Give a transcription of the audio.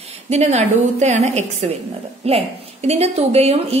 ഇതിന്റെ നടുവത്തെയാണ് എക്സ് വരുന്നത് അല്ലെ. ഇതിന്റെ തുകയും ഈ